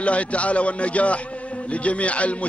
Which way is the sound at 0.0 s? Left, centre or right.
Left.